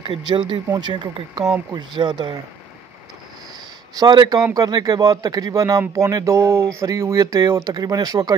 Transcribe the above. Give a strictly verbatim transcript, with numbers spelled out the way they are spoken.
कि जल्दी पहुँचें क्योंकि काम कुछ ज़्यादा है। सारे काम करने के बाद तकरीबन हम पौने दो फ्री हुए थे और तकरीबन इस वक्त।